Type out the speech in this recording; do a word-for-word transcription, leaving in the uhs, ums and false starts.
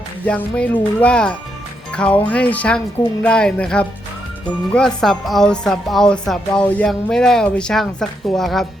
ยังไม่รู้ว่า เขาให้ชั่งกุ้งได้นะครับ ผมก็สับเอาสับเอาสับเอายังไม่ได้เอาไปชั่งสักตัวครับ